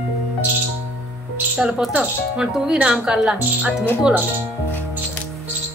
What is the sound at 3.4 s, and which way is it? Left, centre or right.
Speech, right.